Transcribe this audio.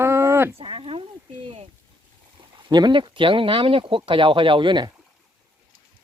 ด สาเฮานี่ติ นี่มันยังเถียงน้ำมันยังเขย่าเขย่าอยู่เนี่ย